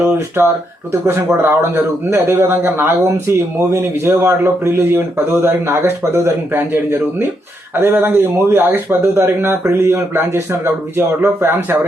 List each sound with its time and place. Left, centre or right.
0.4 s speech: right